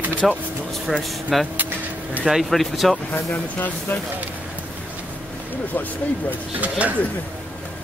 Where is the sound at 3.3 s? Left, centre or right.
Left.